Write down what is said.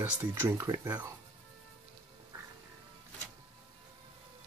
Zesty drink right now.